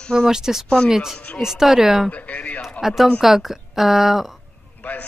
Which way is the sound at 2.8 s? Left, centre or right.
Centre.